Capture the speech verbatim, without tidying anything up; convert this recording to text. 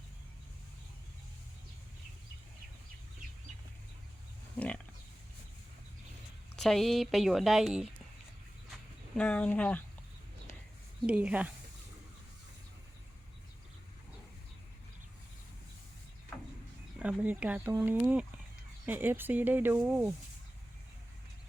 เนี่ย ใช้ประโยชน์ได้อีก นานค่ะ ดีค่ะ เอาบรรยากาศตรงนี้ ให้ เอฟ ซี ได้ดู